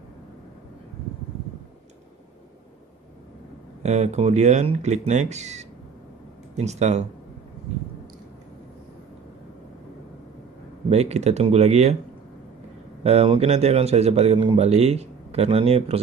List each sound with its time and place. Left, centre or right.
3.8 s a man's voice: right
10.9 s a man's voice: centre
13.0 s a man's voice: centre